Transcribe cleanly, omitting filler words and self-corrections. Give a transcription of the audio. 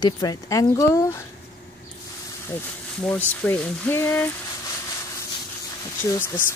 Different angle, like more spray in here. I choose the